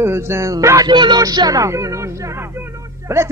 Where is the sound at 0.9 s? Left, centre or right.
Right.